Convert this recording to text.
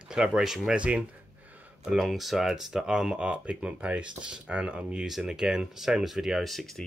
Collaboration resin alongside the Armourart pigment pastes, and I'm using, again, same as video, 60